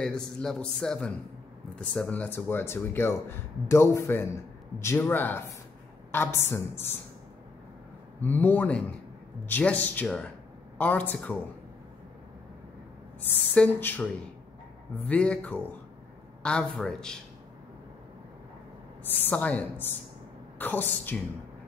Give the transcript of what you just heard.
This is level 7 of the 7-letter words. Here we go. Dolphin, giraffe, absence, morning, gesture, article, century, vehicle, average, science, costume,